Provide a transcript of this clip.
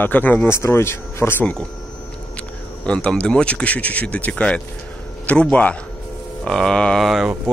А как надо настроить форсунку? Вон там дымочек еще чуть-чуть дотекает. Труба. По